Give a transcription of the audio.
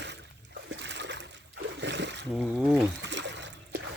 โอ้